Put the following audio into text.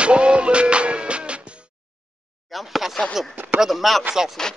I'm pass out little brother mouth sauce, man.